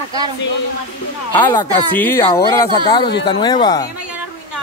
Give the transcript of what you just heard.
Sacaron. Sí. Ah, sí, ahora la sacaron, si está nueva.